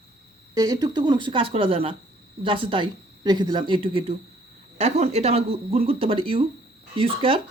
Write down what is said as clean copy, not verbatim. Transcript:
এটুক তো কোনো কিছু কাজ করা যায় না, যা আছে তাই রেখে দিলাম, এটুক এটুক। এখন এটা আমরা গুণ করতে পারি you square.